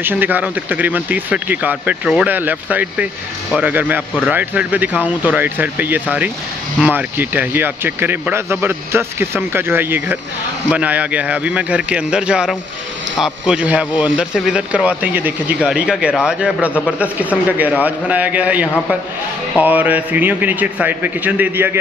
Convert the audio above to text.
दिखा रहा हूँ, तकरीबन 30 फीट की कारपेट रोड है लेफ़्ट साइड पे, और अगर मैं आपको राइट साइड पे दिखाऊँ तो राइट साइड पे ये सारी मार्केट है। ये आप चेक करें, बड़ा ज़बरदस्त किस्म का जो है ये घर बनाया गया है। अभी मैं घर के अंदर जा रहा हूँ, आपको जो है वो अंदर से विज़िट करवाते हैं। ये देखिए जी, गाड़ी का गैराज है, बड़ा ज़बरदस्त किस्म का गैराज बनाया गया है यहाँ पर, और सीढ़ियों के नीचे एक साइड पे किचन दे दिया गया।